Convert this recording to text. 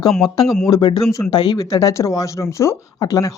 ఇంకా మొత్తంగా 3 బెడ్రూమ్స్ ఉంటాయి with attached washrooms. అట్లనే.